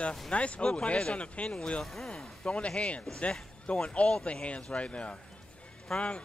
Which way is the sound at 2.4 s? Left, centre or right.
Left.